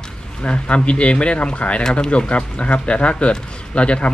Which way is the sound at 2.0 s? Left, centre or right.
Left.